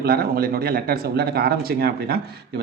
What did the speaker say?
உங்களுடைய லெட்டர்ஸை உள்ளடக்க ஆரம்பிச்சிங்க அப்படின்னா.